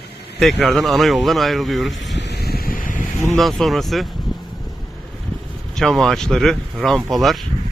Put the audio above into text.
Tekrardan ana yoldan ayrılıyoruz. Bundan sonrası çam ağaçları, rampalar.